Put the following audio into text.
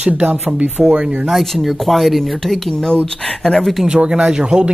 Sit down from before and you're nice and you're quiet and you're taking notes and everything's organized, you're holding